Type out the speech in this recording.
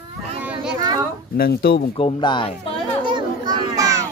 នឹងទូបង្គំដែរ។